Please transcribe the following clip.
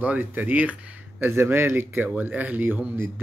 مدار التاريخ الزمالك والأهلي هم.